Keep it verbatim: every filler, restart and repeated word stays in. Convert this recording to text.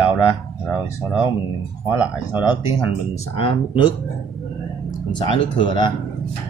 Ra rồi sau đó mình khóa lại, sau đó tiến hành mình xả nước, mình xả nước thừa ra.